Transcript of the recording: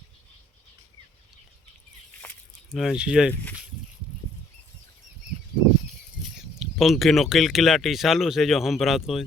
જય. પંખીનો કિલકિલાટી ચાલુ છે, જો સંભળાતો હોય.